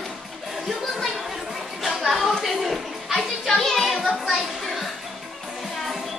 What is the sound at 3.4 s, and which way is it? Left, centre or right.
Music, centre.